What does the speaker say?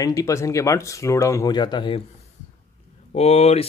90% के बाद slow down हो जाता है। और।